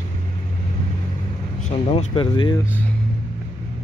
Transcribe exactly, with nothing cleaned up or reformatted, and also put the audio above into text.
Pues andamos perdidos.